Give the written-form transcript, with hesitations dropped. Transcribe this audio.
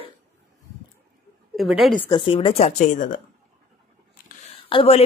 ഇവിടെ ചർച്ച ചെയ്തത്. അതുപോലെ.